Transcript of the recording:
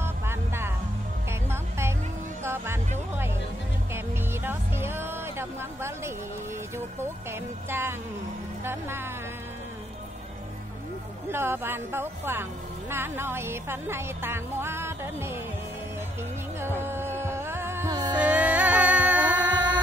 Bản đa, keng ꞌmướng ꞌpéng ꞌcọ bản dú huổi, kẻm ꞌmí đó ꞌpi ơi, đó ꞌmướng báu lỉ, dú pú kẻm chang đó ꞌna. Lo bản báu quảng, ꞌná ꞌnọi phắn ꞌhạy tang ꞌmúa đó ꞌnị, ꞌpi ꞌnhính ơi.